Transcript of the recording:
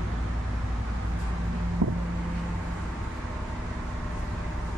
(no speech)